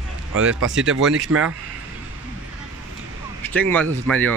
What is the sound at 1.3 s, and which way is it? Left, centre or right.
Speech, right.